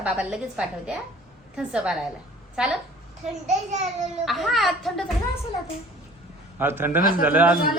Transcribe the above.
बाबाला लगेच पाठवते थम्सअप आणायला, चालेल? थंड झालं. हा, थंड झालं असेल आता. हा, थंड नाही झालं अजून.